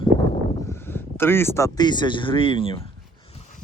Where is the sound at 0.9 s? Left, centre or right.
Centre.